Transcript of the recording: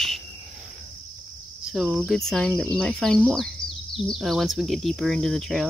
So good sign that we might find more once we get deeper into the trail.